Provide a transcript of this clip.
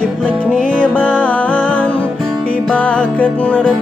ភ្លេចគ្នាបានពិបាកគិតរឹត។